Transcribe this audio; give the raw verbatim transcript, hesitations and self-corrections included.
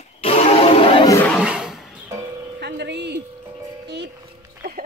Hungry. Eat.